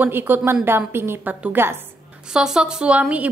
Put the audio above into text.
Ikut mendampingi petugas. Sosok suami